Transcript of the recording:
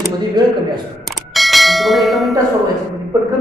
मध्ये वेळ कमी असतो आणि तुम्हाला एका मिनिटात सोडवायचं, म्हणजे पटकन.